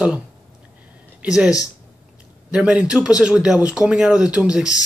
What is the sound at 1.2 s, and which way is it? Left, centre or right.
Speech, centre.